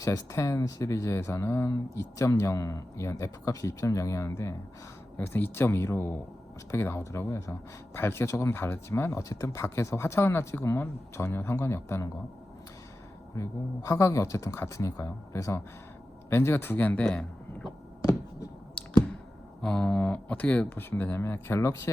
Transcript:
S10 시리즈에서는 2.0, F값이 2.0이었는데 여기서 2.2로 스펙이 나오더라고요. 그래서 밝기가 조금 다르지만 어쨌든 밖에서 화창한 날 찍으면 전혀 상관이 없다는 거. 그리고 화각이 어쨌든 같으니까요. 그래서 렌즈가 두 개인데 어떻게 보시면 되냐면 갤럭시.